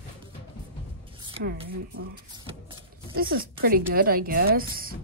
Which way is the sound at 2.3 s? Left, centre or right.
Centre.